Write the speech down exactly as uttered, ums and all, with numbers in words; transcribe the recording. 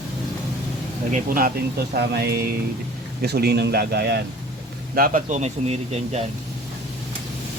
Lagay po natin ito sa may gasolinang lagayan. Dapat po may sumirit yan dyan.